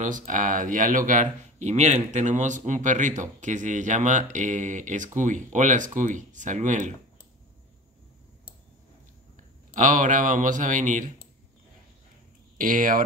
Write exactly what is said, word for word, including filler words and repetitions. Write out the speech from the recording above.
A dialogar y miren, tenemos un perrito que se llama eh, Scooby. Hola Scooby, salúdenlo. Ahora vamos a venir, eh, ahora.